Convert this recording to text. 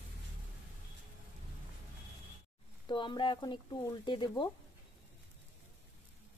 তো আমরা এখন একটু উল্টে দেব।